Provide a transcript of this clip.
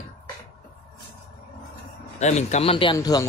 Đây mình cắm anten thường.